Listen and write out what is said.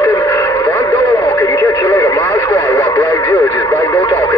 Front door walking. Catch you later. My squad while Black Judge is back door talking.